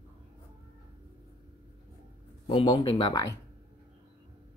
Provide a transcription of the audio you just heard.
44 trên 37.